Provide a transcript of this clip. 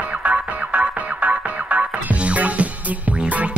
(no speech)